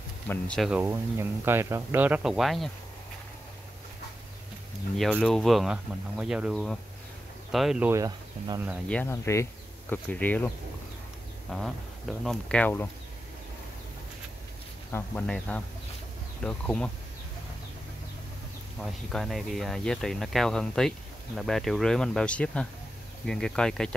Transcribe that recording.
Mình sở hữu những cây đó đỡ rất là quái nha. Mình giao lưu vườn á, mình không có giao lưu tới lui á, cho nên là giá nó rẻ, cực kỳ rẻ luôn. Đó, đỡ nó cao luôn. Không, bên này thấy không? Đỡ khung không? Rồi cây này thì giá trị nó cao hơn tí, là 3,5 triệu mình bao ship ha. Nguyên cái cây cây.